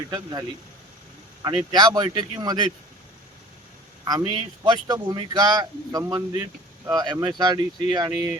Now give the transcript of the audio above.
बैठक झाली आणि त्या बैठकीमध्येच आम्ही स्पष्ट भूमिका संबंधित MSRDC आणि